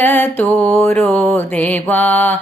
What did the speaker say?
ತೋರೋ ದೇವಾ.